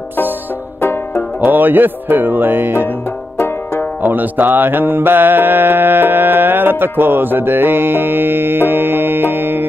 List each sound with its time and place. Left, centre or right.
0.7 s music: left
1.4 s mantra: right
3.3 s music: left
4.0 s mantra: right